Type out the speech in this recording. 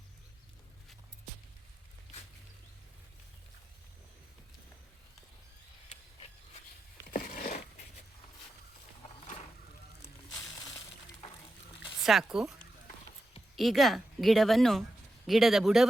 ಸಾಕು. ಈಗ ಗಿಡದ ಬುಡ.